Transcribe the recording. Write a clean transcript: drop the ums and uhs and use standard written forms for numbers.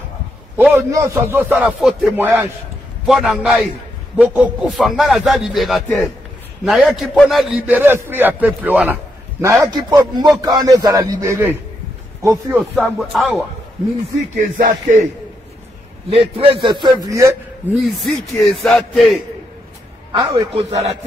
Oyo nyonso azosala faux témoignage mpo na ngai, bokokufa. Ngai naza libérateur, nayaki mpo na libérer esprit ya peuple wana, nayaki mpo mboka wana ezala libéré. Koffi osambwe awa, miziki eza te. Le 13 février miziki eza te awa, ekozala te.